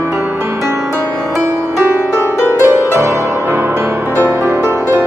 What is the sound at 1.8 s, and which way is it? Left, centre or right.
Music, right.